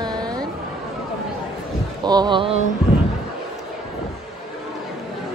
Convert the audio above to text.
Oh.